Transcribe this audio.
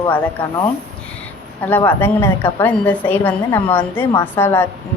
வதக்கணும். நல்லா வதங்கினதுக்கப்புறம் இந்த சைடு வந்து நம்ம வந்து மசாலா.